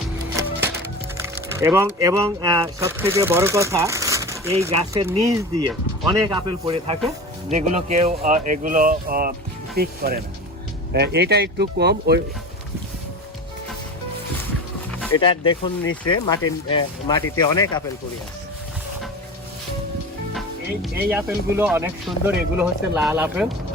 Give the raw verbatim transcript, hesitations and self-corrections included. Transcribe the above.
এবং এবং সব থেকে বড় কথা, এই গাছের নিচ দিয়ে অনেক আপেল পড়ে থাকে, যেগুলো কেউ আহ, এগুলো পিক করে না। আহ, এটা একটু কম। ওই এটা দেখুন, নিচে মাটির আহ, মাটিতে অনেক আপেল পড়ে আছে। এই এই আপেলগুলো অনেক সুন্দর, এগুলো হচ্ছে লাল আপেল।